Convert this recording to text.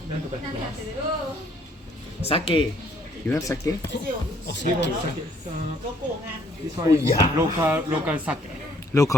Sake. You have sake? This one is local sake. Local.